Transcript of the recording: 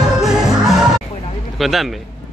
Contadme.